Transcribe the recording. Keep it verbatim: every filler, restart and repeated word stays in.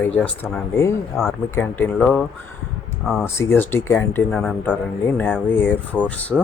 చేస్తానండి. ఆర్మీ క్యాంటీన్లో CSD canteen అని అంటారండి, navy, air force.